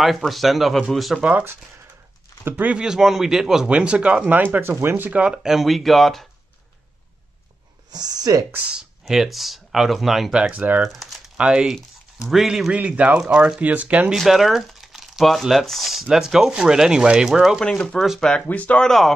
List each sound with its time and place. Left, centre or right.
0.0 s speech: centre
2.5 s speech: centre
5.2 s speech: centre
7.9 s speech: right
8.5 s speech: centre
10.5 s speech: right
10.8 s speech: centre
11.3 s speech: centre
12.7 s speech: centre
14.1 s speech: centre
17.6 s speech: centre
18.5 s speech: left
18.9 s speech: centre